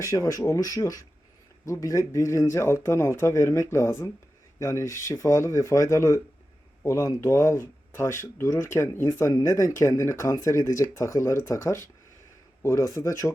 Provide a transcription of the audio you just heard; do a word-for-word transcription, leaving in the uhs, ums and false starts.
Yavaş oluşuyor. Bu bilinci alttan alta vermek lazım. Yani şifalı ve faydalı olan doğal taş dururken insan neden kendini kanser edecek takıları takar? Orası da çok.